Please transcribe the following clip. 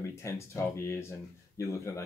Be 10 to 12 years, and you're looking at those.